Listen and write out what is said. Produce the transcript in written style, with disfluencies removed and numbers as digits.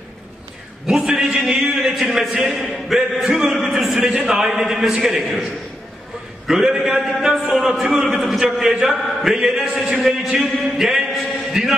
Bu sürecin iyi yönetilmesi ve tüm örgütün sürece dahil edilmesi gerekiyor. Göreve geldikten sonra tüm örgütü kucaklayacak ve yerel seçimler için genç, dinamik.